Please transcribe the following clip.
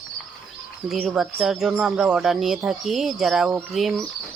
Zero বাচ্চার জন্য আমরা অর্ডার নিয়ে থাকি। যারা অগ্রিম।